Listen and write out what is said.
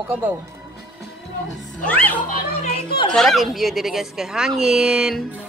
Kabaw. Sarap yung view diri guys kay hangin.